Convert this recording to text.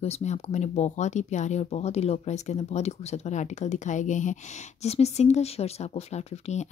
उसमें आपको मैंने बहुत ही प्यारे और बहुत ही लो प्राइस के अंदर बहुत ही खूबसूरत वाले आर्टिकल दिखाए गए हैं, जिसमें सिंगल शर्ट्स आपको फ्लैट 50 हैं।